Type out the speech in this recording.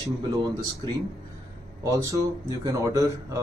Below on the screen. Also, you can order.